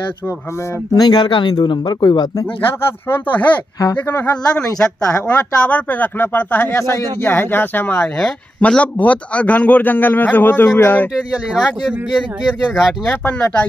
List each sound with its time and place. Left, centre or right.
0.9 s speech: left
3.1 s a man's voice: centre
6.8 s speech: left
7.2 s a man's voice: left
11.6 s speech: centre
13.1 s speech: centre